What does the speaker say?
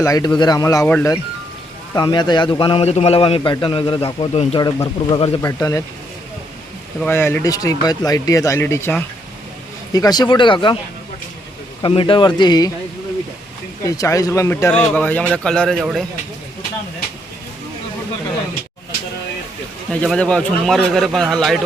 Light वगैरे आम्हाला आवडलं, तर आम्ही आता या दुकानामध्ये तुम्हाला आम्ही पॅटर्न वगैरे दाखवतो. यांच्याकडे भरपूर प्रकारचे पॅटर्न आहेत. हे बघा, LED strip आहेत, लाईटी आहेत LEDच्या. ही कशी फूट आहे काका, का मीटरवरती? ही 40 रुपये मीटर आहे. बघा, ह्याच्यामध्ये कलर आहेत एवढे. ह्याच्यामध्ये बघा, झुम्मर वगैरे पण हा लाईट.